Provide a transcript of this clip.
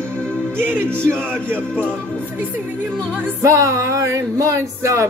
Get a job, you bum. Facing the in-laws. Fine, mine's.